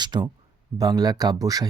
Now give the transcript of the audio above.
প্রশ্ন, বাংলা কাব্য।